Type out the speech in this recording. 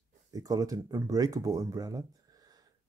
They call it an unbreakable umbrella.